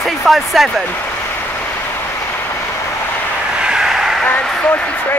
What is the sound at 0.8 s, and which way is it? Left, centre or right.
Speech, left.